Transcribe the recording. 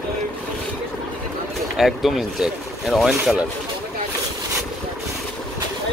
একদম ইনটেক, এর wine colour.